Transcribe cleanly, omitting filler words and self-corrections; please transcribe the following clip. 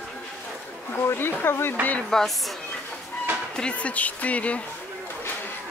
Горіховий бельбас 34.